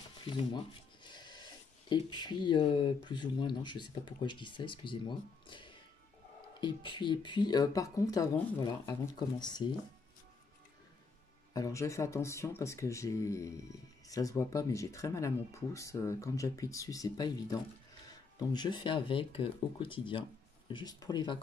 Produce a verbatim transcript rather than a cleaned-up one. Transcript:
Plus ou moins. Et puis, euh, plus ou moins, non, je sais pas pourquoi je dis ça, excusez-moi. Et puis, et puis, euh, par contre, avant, voilà, avant de commencer, alors je fais attention parce que j'ai, ça se voit pas, mais j'ai très mal à mon pouce. Euh, quand j'appuie dessus, c'est pas évident. Donc je fais avec euh, au quotidien, juste pour les vacances.